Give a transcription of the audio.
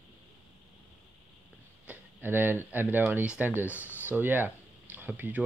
And then Emmerdale and EastEnders. So yeah, hope you enjoy.